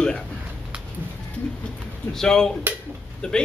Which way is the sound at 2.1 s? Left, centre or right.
Centre.